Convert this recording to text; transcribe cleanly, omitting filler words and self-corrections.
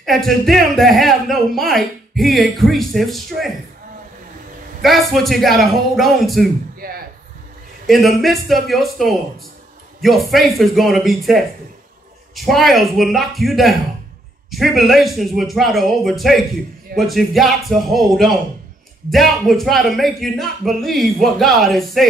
And to them that have no might, he increaseth strength. That's what you got to hold on to. Yes. In the midst of your storms, your faith is going to be tested. Trials will knock you down. Tribulations will try to overtake you, but you've got to hold on. Doubt will try to make you not believe what God has said.